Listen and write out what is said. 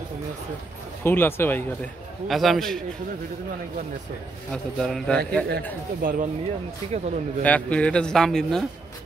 ফুল আছে ভাই ঘরে। আচ্ছা আমি এই ফুলের ভিডিও তুমি অনেকবার নেছো। আচ্ছা দাঁড়ান, এটা বারবার নিয়ে ঠিক আছে, চলো। এক মিনিট, এটা জামিন না?